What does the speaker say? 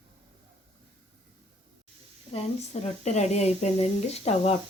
Friends, రొట్టె ready అయిపోయిందండి. Stove off.